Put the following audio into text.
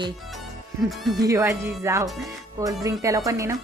युवाजी जाव कोल्ड्रिंक त्या लोकांनी ना.